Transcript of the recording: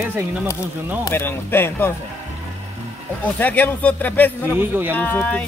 Veces y no me funcionó. Pero en usted entonces. O sea que ya lo usó tres veces y no le funcionó. Sí, yo ya lo usé.